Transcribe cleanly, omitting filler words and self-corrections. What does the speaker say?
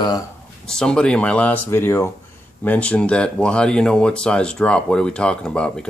Somebody in my last video mentioned that, well, how do you know what size drop? What are we talking about?